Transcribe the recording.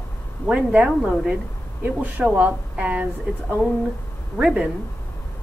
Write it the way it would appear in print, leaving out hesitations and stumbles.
When downloaded, it will show up as its own ribbon.